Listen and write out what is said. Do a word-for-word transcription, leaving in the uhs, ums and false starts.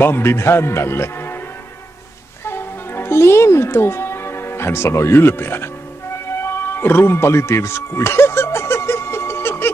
Bambin hännälle. Lintu, Hän sanoi ylpeänä. Rumpali tirskui.